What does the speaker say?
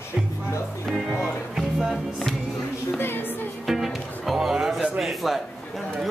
B flat, C. Oh, there's that B flat.